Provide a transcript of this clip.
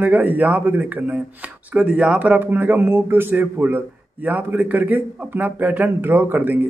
मिलेगा, यहाँ पर क्लिक करना है। उसके बाद यहाँ पर आपको मिलेगा move to save folder, यहाँ पर क्लिक करके अपना पैटर्न ड्रॉ कर देंगे।